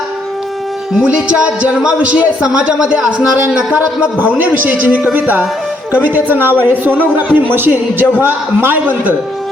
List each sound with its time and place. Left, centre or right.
0.9 s a man's voice: centre
4.2 s a man's voice: right